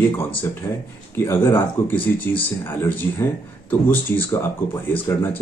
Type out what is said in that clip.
ये कॉन्सेप्ट है कि अगर आपको किसी चीज से एलर्जी है तो उस चीज का आपको परहेज करना चाहिए।